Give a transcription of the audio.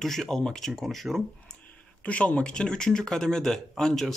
Duş almak için konuşuyorum. Duş almak için 3. kademede anca.